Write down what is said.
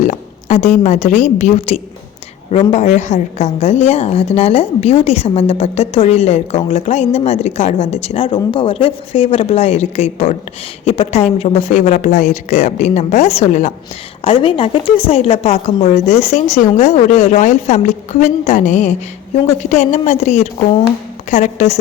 அதே மாதிரி பியூட்டி, ரொம்ப அழகாக இருக்காங்க இல்லையா? அதனால் பியூட்டி சம்மந்தப்பட்ட தொழிலில் இருக்கவங்களுக்குலாம் இந்த மாதிரி கார்டு வந்துச்சுன்னா ரொம்ப ஒரு ஃபேவரபுளாக இருக்குது. இப்போ டைம் ரொம்ப ஃபேவரபுளாக இருக்குது அப்படின்னு நம்ம சொல்லலாம். அதுவே நெகட்டிவ் சைடில் பார்க்கும்பொழுது, சின்ஸ் இவங்க ஒரு Royal family queen தானே, இவங்கக்கிட்ட என்ன மாதிரி இருக்கும் கேரக்டர்ஸ்?